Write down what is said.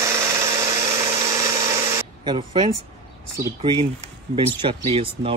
Hello friends, so the green mint chutney is now